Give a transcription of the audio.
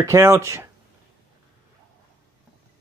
Couch.